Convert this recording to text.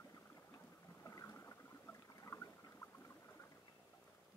(no speech)